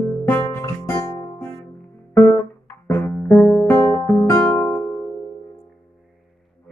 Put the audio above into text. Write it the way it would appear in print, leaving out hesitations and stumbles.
(no speech)